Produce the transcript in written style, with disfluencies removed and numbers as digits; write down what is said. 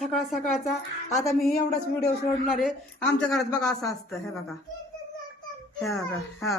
सकाळ सकाळचा आता मी एवढाच व्हिडिओ सोडणार आहे. आमच्या घरात बघा असं असतं, हे बघा, हे बघा हा.